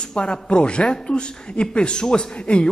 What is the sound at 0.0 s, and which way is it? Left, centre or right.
Speech, centre.